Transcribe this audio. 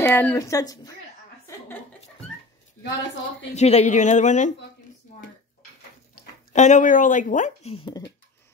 Man, we're such... You're an asshole. You got us all thinking. Should we let you do another one then? Fucking smart. I know, we were all like, what?